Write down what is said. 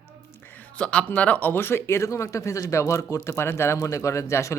So আপনারা অবশ্যই এরকম একটা ফেস ওয়াশ ব্যবহার করতে পারেন যারা মনে করেন যে আসলে।